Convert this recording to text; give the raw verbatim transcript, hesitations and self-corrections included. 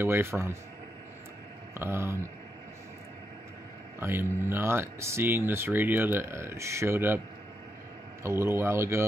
Away from. Um, I am not seeing this radio that uh, showed up a little while ago.